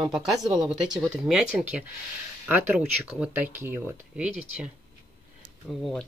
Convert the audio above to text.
Вам показывала вот эти вот вмятинки от ручек. Вот такие вот. Видите? Вот.